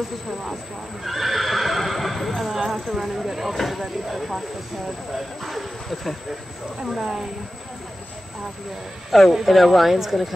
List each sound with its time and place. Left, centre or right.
1.0 s neigh: centre
3.5 s speech: centre
6.9 s speech: centre
9.1 s speech: centre